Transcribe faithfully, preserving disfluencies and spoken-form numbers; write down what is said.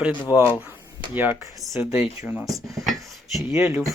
Распредвал, як сидить у нас. Чи є люфт.